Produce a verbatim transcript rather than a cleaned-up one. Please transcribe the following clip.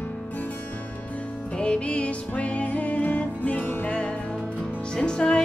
Baby's with me now since I.